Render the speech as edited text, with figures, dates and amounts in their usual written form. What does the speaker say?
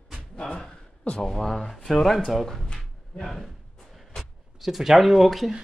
Ja. Dat is wel veel ruimte ook. Ja. Is dit voor jouw nieuwe hokje?